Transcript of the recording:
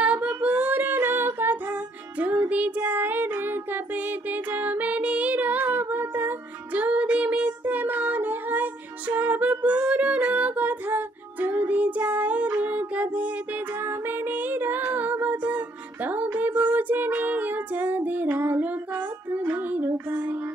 পুরনো কথা, যদি চায়ের কাপেতে জমে নীরবতা, যদি মিথ্যে মনে হয় সব পুরনো কথা, যদি চায়ের কাপেতে জমে নীরবতা, তবে বুঝে নিও চাঁদের আলো কত নিরুপায়।